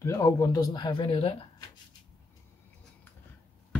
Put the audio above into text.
The old one doesn't have any of that.